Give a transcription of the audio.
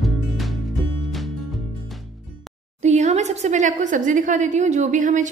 तो यहाँ मैं सबसे पहले आपको सब्ज़ी दिखा देती हूँ जो भी हमें।